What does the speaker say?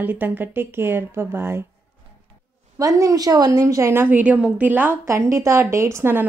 ಅಲ್ಲಿ ತನಕ take care, ಬಾಯ್. ಒಂದು ನಿಮಿಷ, ಒಂದು ನಿಮಿಷ, ಇನ್ನೂ ವೀಡಿಯೋ ಮುಗ್ದಿಲ್ಲ. ಖಂಡಿತ ಡೇಟ್ಸ್ನ ನಾನು.